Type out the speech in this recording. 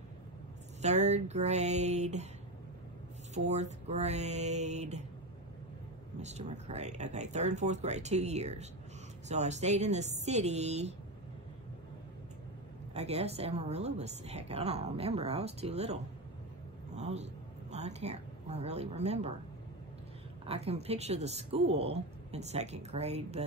Third grade, fourth grade, Mr. McCray. Okay, third and fourth grade, 2 years. So I stayed in the city. I guess Amarillo was, heck, I don't remember. I was too little. I can't really remember. I can picture the school in second grade, but